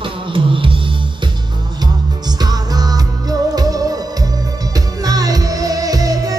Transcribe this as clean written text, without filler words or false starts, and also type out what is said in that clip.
사랑요 나에게.